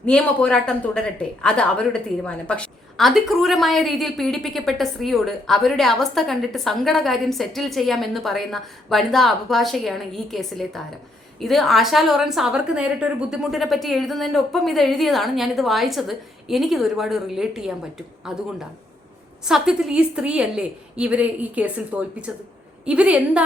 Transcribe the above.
നിയമ പോരാട്ടം തുടരട്ടെ, അത് അവരുടെ തീരുമാനം. പക്ഷെ അതിക്രൂരമായ രീതിയിൽ പീഡിപ്പിക്കപ്പെട്ട സ്ത്രീയോട് അവരുടെ അവസ്ഥ കണ്ടിട്ട് സങ്കടകാര്യം സെറ്റിൽ ചെയ്യാമെന്ന് പറയുന്ന വനിതാ അഭിഭാഷകയാണ് ഈ കേസിലെ താരം. ഇത് ആശാ ലോറൻസ് അവർക്ക് നേരിട്ടൊരു ബുദ്ധിമുട്ടിനെ പറ്റി എഴുതുന്നതിന്റെ ഒപ്പം ഇത് എഴുതിയതാണ്. ഞാനിത് വായിച്ചത് എനിക്കിത് ഒരുപാട് റിലേറ്റ് ചെയ്യാൻ പറ്റും, അതുകൊണ്ടാണ്. സത്യത്തിൽ ഈ സ്ത്രീയല്ലേ ഇവരെ ഈ കേസിൽ തോൽപ്പിച്ചത്? ഇവരെന്താണ്?